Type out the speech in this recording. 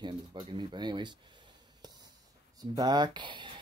Hand is bugging me, but anyways, some back.